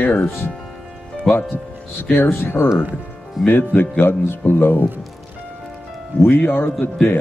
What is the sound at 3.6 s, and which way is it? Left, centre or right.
Speech, left.